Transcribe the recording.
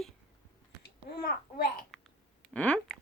엄마 왜? 응?